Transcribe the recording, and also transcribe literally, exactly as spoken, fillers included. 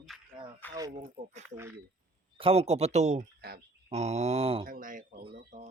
อ่าเข้าวงกบประตูอยู่ เข้าวงกบประตู ครับ อ๋อ ข้างในของน้องตอ